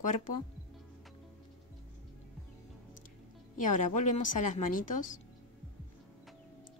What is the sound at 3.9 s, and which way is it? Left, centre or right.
Speech, left.